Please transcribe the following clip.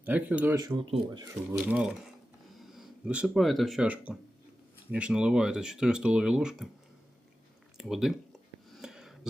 А як його, до речі, готувати, щоб ви знали? Висипаєте в чашку, ніж наливаєте 4 столові ложки води.